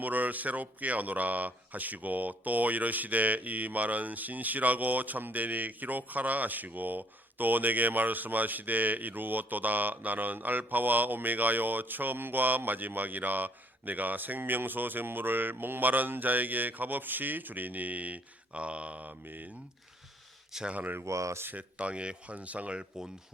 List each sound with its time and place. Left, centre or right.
0.0 s speech: right
19.2 s speech: right
20.5 s speech: centre
21.0 s speech: right
21.5 s speech: right